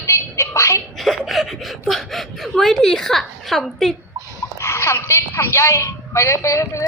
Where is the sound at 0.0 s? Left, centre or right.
Left.